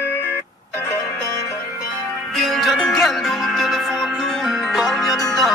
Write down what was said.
Gel canım gel bulup telefonu, kal yanımda.